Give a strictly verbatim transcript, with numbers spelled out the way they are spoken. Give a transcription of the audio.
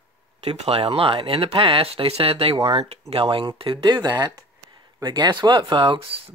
to play online. In the past, they said they weren't going to do that. But guess what, folks?